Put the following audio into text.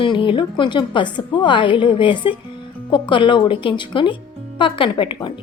నీళ్ళు, కొంచెం పసుపు, ఆయిల్ వేసి కుక్కర్లో ఉడికించుకొని పక్కన పెట్టుకోండి.